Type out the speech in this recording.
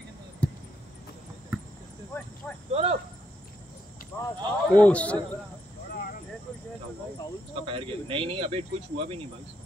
ओ उसका पैर गया। नहीं नहीं, अबे कोई छुआ भी नहीं भाई।